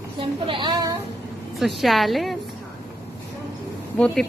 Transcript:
Siyempre ah. Sosyales. Buti.